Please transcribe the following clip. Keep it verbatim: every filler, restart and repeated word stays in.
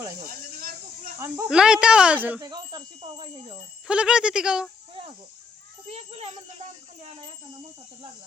नाही तावा अजून. गवतार शिपाव काय ह्याच्यावर. फुलं गळते ती का हो? होय अगं. कुठे एक बिला म्हणलं लांब खाली आला एखादा मोठा तर लागला.